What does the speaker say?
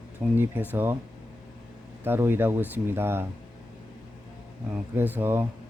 독립해서 따로 일하고 있습니다. 그래서